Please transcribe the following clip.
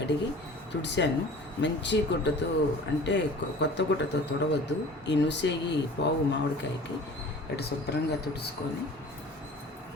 కడిగి తుడిశాను. మంచి గుడ్డతో, అంటే కొత్త గుడ్డతో తుడవద్దు. ఈ నుసేయి పోవు మామిడికాయకి. ఇటు శుభ్రంగా తుడుచుకొని.